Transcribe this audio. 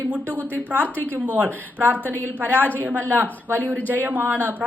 മുട്ടുകുത്തി പ്രാർത്ഥിക്കുമ്പോൾ പ്രാർത്ഥനയിൽ പരാജയമല്ല, വലിയൊരു ജയമാണ്.